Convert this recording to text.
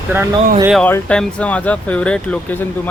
मित्रांनो, हे ऑल टाईमचं माझं फेवरेट लोकेशन तुम्हाला.